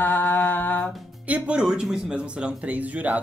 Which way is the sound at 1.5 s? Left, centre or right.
Centre.